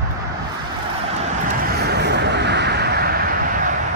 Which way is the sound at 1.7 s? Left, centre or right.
Right.